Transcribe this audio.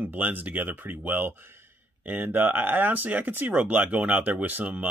Blends together pretty well. And I honestly, I could see Roadblock going out there with some